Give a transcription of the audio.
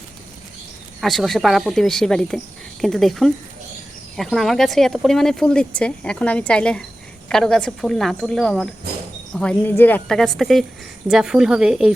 আশেপাশে পাড়া প্রতিবেশীর বাড়িতে। কিন্তু দেখুন এখন আমার কাছে এত পরিমাণে ফুল দিচ্ছে, এখন আমি চাইলে কারো গাছে ফুল না তুললেও আমার হয়, নিজের একটা গাছ থেকে যা ফুল হবে এই।